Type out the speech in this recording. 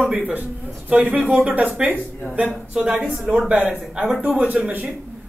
Be fetched. So it will go to test page. Then so that is load balancing. I have a two virtual machine.